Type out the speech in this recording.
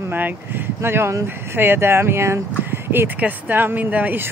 Meg nagyon fejedelmien étkeztem, minden is.